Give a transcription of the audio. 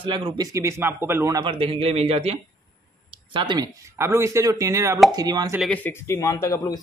Lakh rupees के बीच में आपको लोन ऑफर देखने के लिए मिल जाती है। साथ में आप लोग इसका जो टेन्योर आप लोग 3 मंथ से लेकर 60 मंथ तक आप लोग।